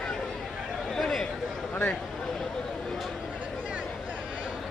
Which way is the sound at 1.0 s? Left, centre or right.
Centre.